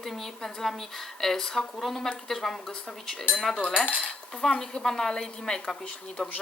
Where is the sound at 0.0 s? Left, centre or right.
Centre.